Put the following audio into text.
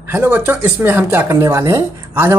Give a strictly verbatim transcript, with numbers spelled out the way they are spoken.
Hello बच्चों, इसमें हम क्या करने वाले हैं, आज हम।